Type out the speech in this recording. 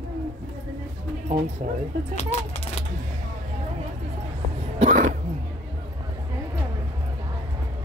Oh, I'm sorry. That's okay.